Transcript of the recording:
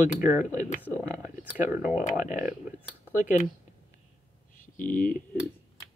Looking directly at the solenoid. It's covered in oil, I know, but it's clicking. She is.